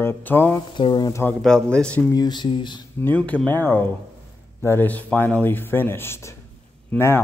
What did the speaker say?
Talk. Today we're going to talk about Lizzy Musi's new Camaro that is finally finished. Now,